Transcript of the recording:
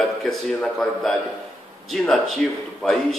Quer seja na qualidade de nativo do país.